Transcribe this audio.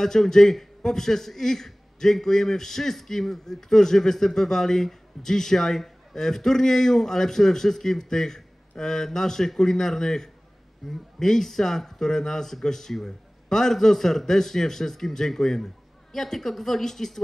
Poprzez ich dziękujemy wszystkim, którzy występowali dzisiaj w turnieju, ale przede wszystkim w tych naszych kulinarnych miejscach, które nas gościły. Bardzo serdecznie wszystkim dziękujemy. Ja tylko gwoli ścisłości.